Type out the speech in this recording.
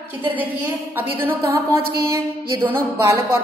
चित्र देखिए, अब ये दोनों कहाँ पहुंच गए हैं? ये दोनों बालक और